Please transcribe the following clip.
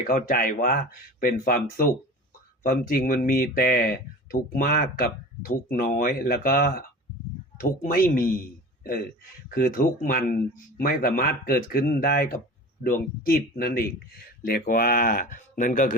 เข้าใจว่าเป็นความสุข ความจริงมันมีแต่ทุกข์มากกับทุกข์น้อย แล้วก็ ทุกข์ไม่มี คือทุกข์มันไม่สามารถเกิดขึ้นได้กับดวงจิตนั่นเอง เรียกว่านั่นก็คือ